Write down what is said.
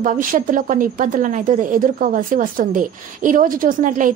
భవిష్యత్తులో కొన్ని ఇబ్బందులను అయితే ఎదుర్కోవాల్సి వస్తుంది. ఈ రోజు చూసినట్లయితే.